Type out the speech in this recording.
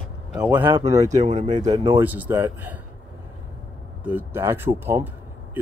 Now what happened right there when it made that noise is that the actual pump